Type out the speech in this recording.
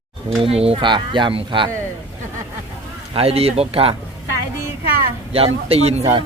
หูหมูค่ะยำค่ะ ขายดีบ่ค่ะ ขายดีค่ะ ยำตีนค่ะ